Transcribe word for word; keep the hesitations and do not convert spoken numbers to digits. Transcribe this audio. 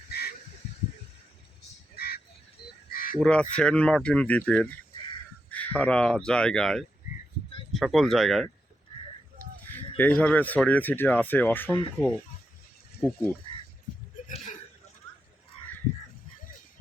পুরা Saint Martin দ্বীপের সারা জায়গায়, সকল জায়গায় এইভাবে ছড়িয়ে ছিটিয়ে আছে অসংখ্য কুকুর।